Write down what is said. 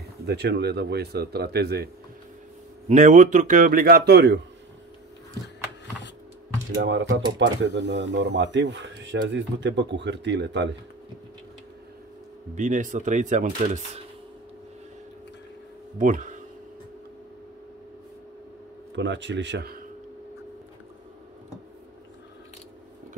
De ce nu le dă voie să trateze neutru, că e obligatoriu? Și le-am arătat o parte din normativ și a zis, du-te bă cu hârtiile tale. Bine să trăiți, am înțeles. Bun. Până acilișa.